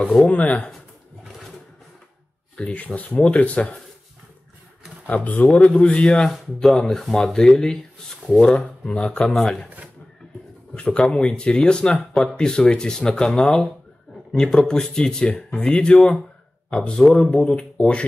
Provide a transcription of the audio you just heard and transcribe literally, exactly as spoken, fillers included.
Огромное. Отлично смотрится. Обзоры, друзья, данных моделей скоро на канале. Так что, кому интересно, подписывайтесь на канал, не пропустите видео, обзоры будут очень.